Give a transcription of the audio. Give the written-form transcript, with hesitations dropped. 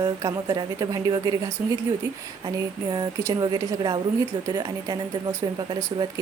कामं करावे. तर भांडी वगैरे घासून घेतली होती आणि किचन वगैरे सगळं आवरून घेतलं होतं आणि त्यानंतर मग स्वयंपाकाला सुरुवात केली.